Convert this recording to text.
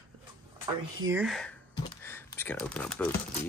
Right here. I'm just gonna open up both of these.